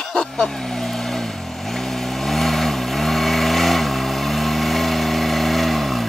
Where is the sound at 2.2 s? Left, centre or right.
Centre.